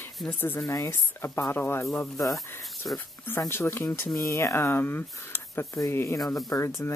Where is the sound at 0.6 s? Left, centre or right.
Left.